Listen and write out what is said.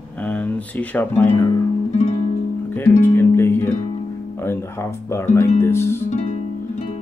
And C sharp minor, okay, which you can play here or in the half bar like this.